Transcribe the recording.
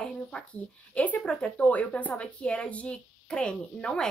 Térmico aqui. Esse protetor eu pensava que era de creme, não é.